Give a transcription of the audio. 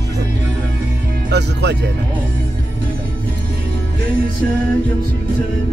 20块钱。哦。对你是用心。